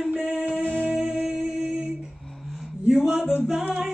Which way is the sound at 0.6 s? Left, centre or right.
Centre.